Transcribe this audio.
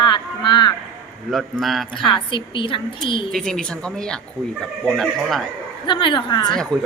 ติมาก เลิศมากนะ ค่ะ ฮะ 10 ปีทั้งที จริงๆดิฉันก็ไม่อยากคุยกับโบนัสเท่าไหร่ ทำไมเหรอคะ ฉันอยากคุยกับ